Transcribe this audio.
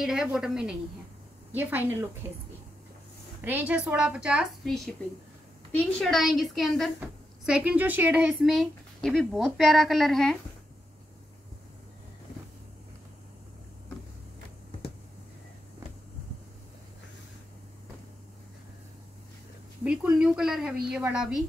है, बॉटम में नहीं है। ये फाइनल लुक है इसकी। रेंज है 1650, free shipping. 3 shade आएंगे इसके अंदर। सेकंड जो शेड है इसमें, ये भी बहुत प्यारा कलर है। बिल्कुल न्यू कलर है ये वाला भी।